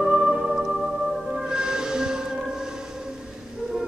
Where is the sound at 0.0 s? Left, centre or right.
Centre.